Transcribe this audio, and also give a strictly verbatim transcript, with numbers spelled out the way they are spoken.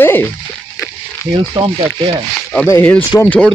Hello storm कहते हैं। अबे हेल स्टॉर्म छोड़।